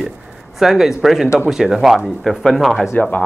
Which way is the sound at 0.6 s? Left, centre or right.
Centre.